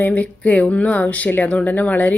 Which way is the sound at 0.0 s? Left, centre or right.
Left.